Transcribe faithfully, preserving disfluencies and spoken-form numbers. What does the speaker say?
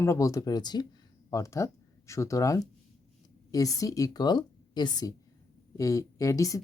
আমরা বলতে পেরেছি, অর্থাৎ সুতরাং AC equal AC. এই এডিসি।